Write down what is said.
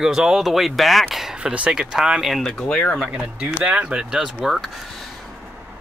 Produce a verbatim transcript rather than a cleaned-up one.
It goes all the way back. For the sake of time and the glare, I'm not gonna do that, but it does work.